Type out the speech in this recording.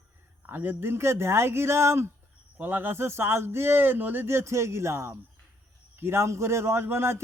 আগের দিনকে ধ্যায় গেলাম, কলা গাছে চাষ দিয়ে নলি দিয়ে থুয়ে গেলাম, কিরাম করে রস বানাতে।